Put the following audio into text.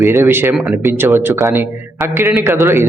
వేరే విషయం అనిపించవచ్చు. కానీ అక్కినేని కథలో.